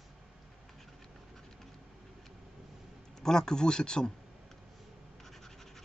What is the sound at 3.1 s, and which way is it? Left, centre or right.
Speech, centre.